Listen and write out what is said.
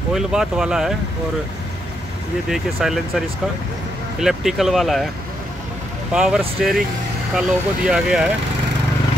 Oil bath वाला है। और ये देखिए साइलेंसर इसका इलेक्ट्रिकल वाला है। पावर स्टीयरिंग का लोगो दिया गया है।